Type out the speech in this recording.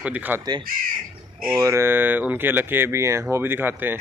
को दिखाते हैं और उनके लके भी हैं वो भी दिखाते हैं।